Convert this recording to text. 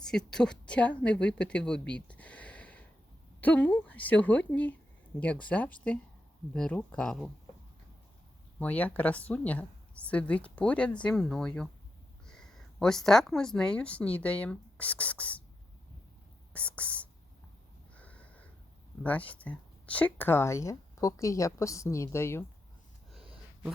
То тягне випити в обід. Тому сьогодні, як завжди, беру каву. Моя красуня сидить поряд зі мною. Ось так ми з нею снідаємо. Кс-кс-кс. Кс-кс. Бачите, чекає, поки я поснідаю.